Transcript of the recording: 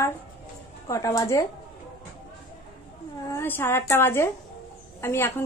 কটা বাজে? 8:30 বাজে। আমি এখন।